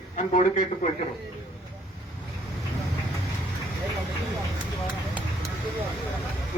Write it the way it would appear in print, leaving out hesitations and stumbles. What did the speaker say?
அன்போடு கேட்டுக்கொள்கிறோம்.